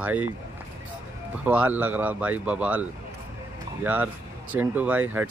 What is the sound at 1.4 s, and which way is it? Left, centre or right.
Speech, centre.